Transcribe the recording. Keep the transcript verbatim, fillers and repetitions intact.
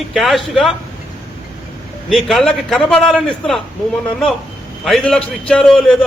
క్యాష్గా నీ కళ్ళకి కనబడాలని ఇస్తున్నా. నువ్వు మొన్న అన్నావు ఐదు లక్షలు ఇచ్చారో లేదో.